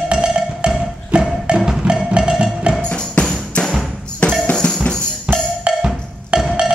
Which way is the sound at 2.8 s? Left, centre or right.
Left.